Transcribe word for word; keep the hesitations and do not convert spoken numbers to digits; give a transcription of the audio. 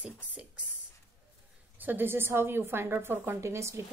Six six. So this is how you find out for continuous frequency.